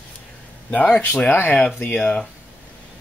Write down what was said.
Now, actually, I have the